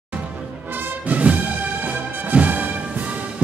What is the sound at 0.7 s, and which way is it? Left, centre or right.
Music, right.